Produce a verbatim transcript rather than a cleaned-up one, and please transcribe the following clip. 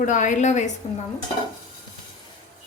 ఇప్పుడు ఆయిల్లో వేసుకుందాము.